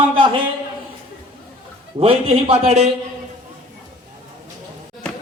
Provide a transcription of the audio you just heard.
क्रमांक आहे वैदेही पाताडे.